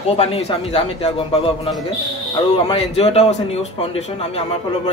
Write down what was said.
আকৌ পানী হৈছে, আমি যাম এতিয়া, গম পাব আপোনালোকে। আৰু আমাৰ NGO এটাও আছে, নিউজ ফাউণ্ডেশ্যন, আমি আমাৰ ফালৰ পৰা।